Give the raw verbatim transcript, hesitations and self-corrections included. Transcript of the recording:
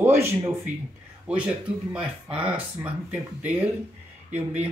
Hoje, meu filho, hoje é tudo mais fácil, mas no tempo dele, eu mesmo.